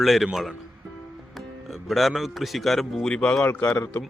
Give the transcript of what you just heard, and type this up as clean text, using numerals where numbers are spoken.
എരുമകളാണ്. ഇവിടെ പറഞ്ഞാൽ കൃഷിക്കാരും ഭൂരിഭാഗം ആൾക്കാരടുത്തും.